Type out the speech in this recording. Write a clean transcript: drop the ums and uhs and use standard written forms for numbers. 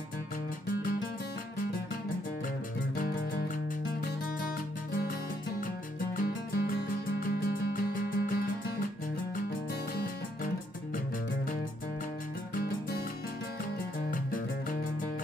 (no speech)